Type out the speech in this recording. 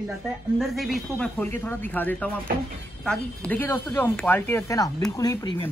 मिल जाता है। अंदर से भी इसको मैं खोल के थोड़ा दिखा देता हूँ आपको, ताकि देखिए दोस्तों जो हम क्वालिटी रखते हैं ना बिल्कुल ही प्रीमियम।